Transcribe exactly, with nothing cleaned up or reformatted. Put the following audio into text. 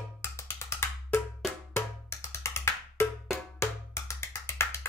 (no speech)